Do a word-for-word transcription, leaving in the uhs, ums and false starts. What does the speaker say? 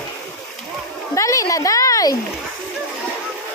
Dali na, day!